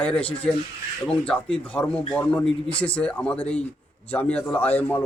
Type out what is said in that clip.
এসেছেন এবং জাতি ধর্ম বর্ণ নির্বিশেষে আমাদের এই জামিয়াতুল আইম্মাল।